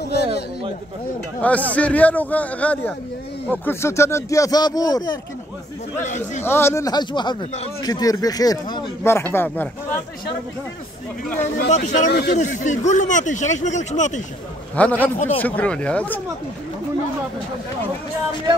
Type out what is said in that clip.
السيريال غالية وكل سنة نديها فابور. أهلا الحاج محمد، كثير بخير، مرحبا مرحبا. ماطيشه راه 260، قول له ماطيشه، علاش ما قالكش ماطيشه؟ أنا غنسكروا عليها.